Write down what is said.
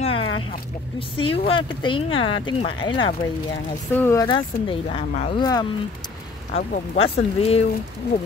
Học một chút xíu cái tiếng Mễ là vì ngày xưa đó Cindy làm ở vùng Watsonville, vùng.